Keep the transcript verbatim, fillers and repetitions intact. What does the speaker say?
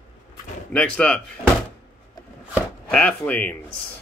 Next up, Halflings.